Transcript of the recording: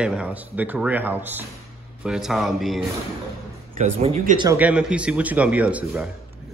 Gaming house, the career house for the time being. Because when you get your gaming PC, what you gonna be up to, bro?